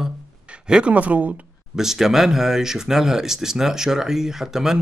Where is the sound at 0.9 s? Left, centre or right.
Right.